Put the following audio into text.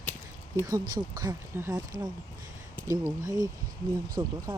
มีความสุขค่ะนะคะ ถ้าเรา อยู่ให้มีความสุขแล้วก็